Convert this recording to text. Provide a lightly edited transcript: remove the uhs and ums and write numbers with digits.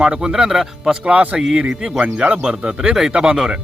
ಮಾಡ್ಕೊಂಡ್ರೆ ಅಂದ್ರ first class ಈ ರೀತಿ ಗೊಂಜಾಳ ಬರ್ತತ್ರಿ ರೈತ ಬಾಂಧವ್ರೆ.